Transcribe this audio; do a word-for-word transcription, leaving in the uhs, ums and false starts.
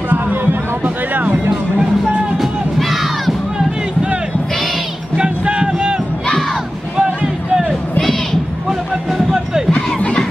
Vamos para aquel lado. ¡Sí! ¡Cansados! ¡No! ¡Felices! ¡Sí! ¡Por la parte del norte!